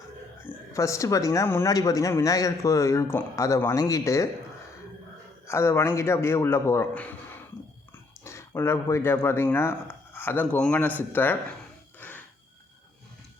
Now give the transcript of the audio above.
First பார்த்திங்கன்னா முன்னாடி பார்த்திங்கன்னா விநாயகர் இருக்கும். அதை வணங்கிட்டு அப்படியே உள்ளே போகிறோம். உள்ளே போயிட்டு பார்த்திங்கன்னா அதான் கொங்கண சித்தர்.